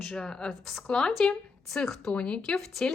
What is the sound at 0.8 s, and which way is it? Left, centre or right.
Speech, left.